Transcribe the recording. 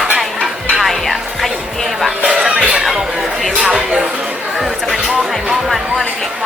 ใครอยู่ไทยอ่ะใครอยู่กรุงเทพอ่ะ จะเป็นเหมือนอารมณ์โอเคชาบูคือจะเป็นหม้อใครหม้อมันหม้อเล็กๆ